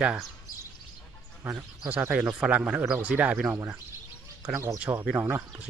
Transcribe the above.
ดา ภาษาไทยเอิ้นว่าฝรั่ง บ้านเฮาเอิ้นว่าบักสีดาพี่น้องบ่นะ กำลังออกช่อพี่น้องเนาะ บักส